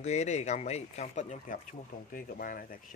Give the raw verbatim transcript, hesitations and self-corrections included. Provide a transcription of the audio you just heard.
គេទេកម្មអីកម្មពិតខ្ញុំប្រាប់ឈ្មោះត្រង់គេក៏បានដែរតែ។